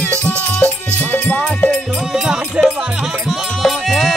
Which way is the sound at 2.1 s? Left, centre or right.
Centre.